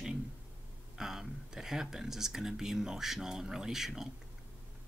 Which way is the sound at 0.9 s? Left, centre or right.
Centre.